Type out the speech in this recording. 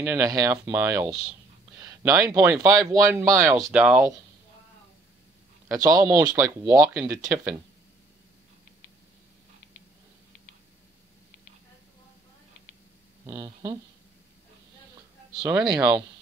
9.5 miles. 9.51 miles, doll. Wow. That's almost like walking to Tiffin. So anyhow,